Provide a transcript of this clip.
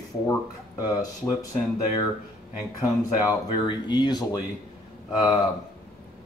Fork slips in there and comes out very easily.